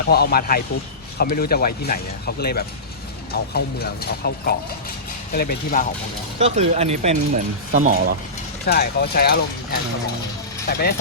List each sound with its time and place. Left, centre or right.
0.1 s speech: left
6.4 s speech: centre
8.6 s speech: left